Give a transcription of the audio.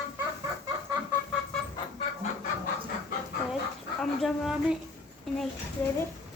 Evet, amcam Rami inekleri.